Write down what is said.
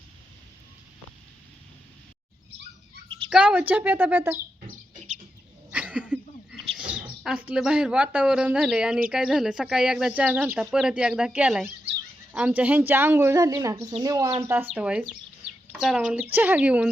का हो चहा पेता पेता? असलं बाहेर वातावरण झालंय. आणि काय झालं, सकाळी एकदा चहा झालता, परत एकदा केलाय. आमच्या ह्यांची आंघोळ झाली ना, कसं निवांत असतं वाईस. चला म्हणलं चहा घेऊन.